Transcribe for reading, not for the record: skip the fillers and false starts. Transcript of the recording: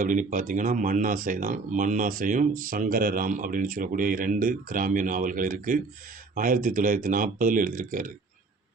அப்படின்னு பார்த்தீங்கன்னா மண்ணாசை தான். மண்ணாசையும் சங்கரராம் அப்படின்னு சொல்லக்கூடிய இரண்டு கிராமிய நாவல்கள் இருக்குது. 1940இல் எழுதியிருக்காரு.